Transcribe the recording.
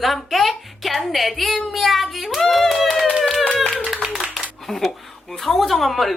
함께 겟레디 미야기. 뭐 사오정 한 마리.